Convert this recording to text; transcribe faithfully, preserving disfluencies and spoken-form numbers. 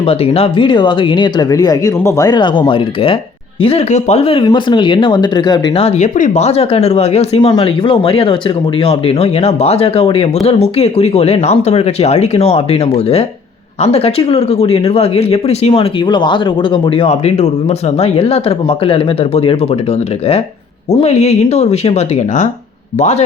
பார்த்தீங்கன்னா வீடியோவாக இணையத்தில் வெளியாகி ரொம்ப வைரலாகவும் மாறி இருக்கு. இதற்கு பல்வேறு விமர்சனங்கள் என்ன வந்துட்டு இருக்கு அப்படின்னா, அது எப்படி பாஜக நிர்வாகிகள் சீமான் மேலே இவ்வளவு மரியாதை வச்சிருக்க முடியும் அப்படின்னு. ஏன்னா பாஜகவுடைய முதல் முக்கிய குறிக்கோளே நாம் தமிழ் கட்சியை அழிக்கணும் அப்படின்னும் போது அந்த கட்சிக்குள்ள இருக்கக்கூடிய நிர்வாகிகள் எப்படி சீமானுக்கு இவ்வளவு ஆதரவு கொடுக்க முடியும் அப்படின்ற ஒரு விமர்சனம் தான் எல்லா தரப்பு மக்களாலுமே தற்போது எழுப்பப்பட்டுட்டு வந்துட்டு இருக்கு. உண்மையிலேயே இந்த ஒரு விஷயம் பார்த்தீங்கன்னா பாஜக.